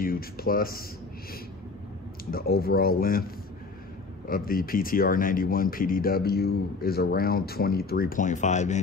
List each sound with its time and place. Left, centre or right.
0.0 s speech: left
2.3 s speech: left
4.3 s speech: left